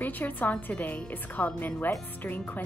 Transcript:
Featured song today is called Menuet String